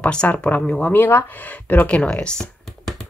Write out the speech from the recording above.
Pasar por amigo o amiga, pero que no es.